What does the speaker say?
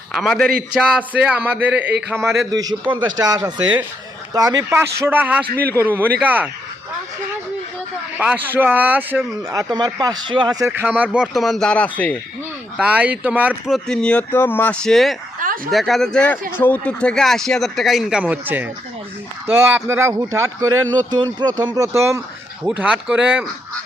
আমাদের ইচ্ছা আছে, আমাদের এই খামারে 250টা হাঁস আছে, তো আমি 500টা হাঁস মিল করবো মনিকা। 500 হাঁস, তোমার 500 হাঁসের খামার বর্তমান যার আছে, তাই তোমার প্রতিনিয়ত মাসে দেখা যাচ্ছে 70 থেকে 80 হাজার টাকা ইনকাম হচ্ছে। তো আপনারা হুটহাট করে নতুন প্রথম প্রথম হুটহাট করে।